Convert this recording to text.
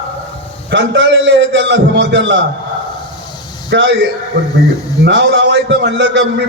कंटाळलेले आहे त्यांना समोरच्यांना. काय नाव लावायचं म्हणलं का मी.